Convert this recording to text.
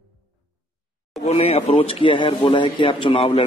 लोगों ने अप्रोच किया है और बोला है कि आप चुनाव लड़।